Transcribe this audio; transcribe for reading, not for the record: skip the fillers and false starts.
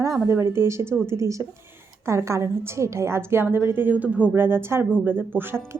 আমাদের বাড়িতে এসেছে অতিথি হিসেবে, তার কারণ হচ্ছে এটাই। আজকে আমাদের বাড়িতে যেহেতু ভোগরাজ আছে, আর ভোগরাজের প্রসাদ খেতে।